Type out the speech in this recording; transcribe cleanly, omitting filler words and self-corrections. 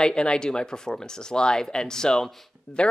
And I do my performances live. And so they're